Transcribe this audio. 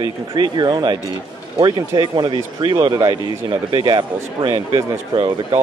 You can create your own ID, or you can take one of these preloaded IDs, you know, the Big Apple, Sprint, Business Pro, the